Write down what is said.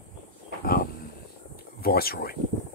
Viceroy.